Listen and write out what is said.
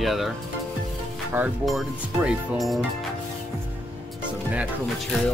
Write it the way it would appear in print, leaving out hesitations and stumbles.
Together, cardboard and spray foam, some natural material.